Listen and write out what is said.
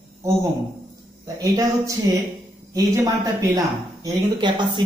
Ohm. তা এটা হচ্ছে এই যে মানটা পেলাম, এটা কিন্তু ক্যাপাসিটি।